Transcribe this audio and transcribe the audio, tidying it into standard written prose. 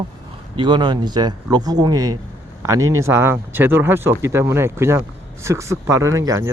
이거는 이제 로프공이 아닌 이상 제대로 할 수 없기 때문에 그냥 슥슥 바르는 게 아니라.